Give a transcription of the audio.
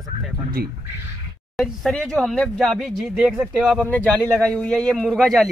सकते हैं। जी सर, ये जो हमने अभी जी देख सकते हो आप, हमने जाली लगाई हुई है, ये मुर्गा जाली।